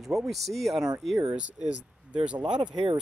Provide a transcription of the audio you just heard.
What we see on our ears is there's a lot of hairs.